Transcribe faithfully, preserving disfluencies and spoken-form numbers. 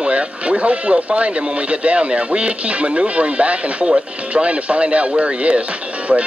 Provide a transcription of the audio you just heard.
We hope we'll find him when we get down there. We keep maneuvering back and forth, trying to find out where he is, but.